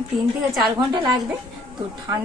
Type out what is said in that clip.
3 থেকে 4 ঘন্টা লাগবে। তো ঠান্ডা।